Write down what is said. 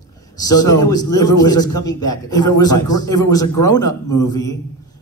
So then it was little kids coming back at half price. If it was a grown-up movie,